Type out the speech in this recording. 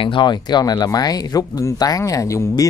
Thôi. Cái con này là máy rút đinh tán nha, dùng pin.